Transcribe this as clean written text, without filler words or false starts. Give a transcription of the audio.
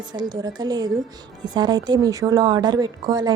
అసలు దొరకలేదు. ఈసారి అయితే మీషోలో ఆర్డర్ పెట్టుకోవాలి.